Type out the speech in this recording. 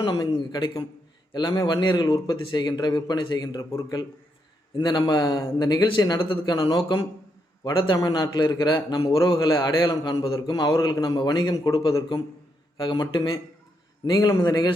நம்ம இங்கே கிடைக்கும். எல்லாமே வன்னியர்கள் உற்பத்தி செய்கின்ற, விற்பனை செய்கின்ற பொருட்கள். இந்த நிகழ்ச்சியை நடத்துறதுக்கான நோக்கம் வட தமிழ்நாட்டில் இருக்கிற நம்ம உறவுகளை அடையாளம் காண்பதற்கும் அவர்களுக்கு நம்ம வணிகம் கொடுப்பதற்கும் மட்டுமே. நீங்களும் இந்த நிகழ்ச்சி.